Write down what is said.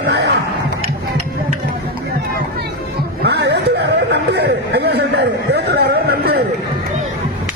ஏத்துக்காரர் நம்பியாரு ஐயா சொல்லிட்டாரு. ஏத்துக்காரர் நம்பியாரு.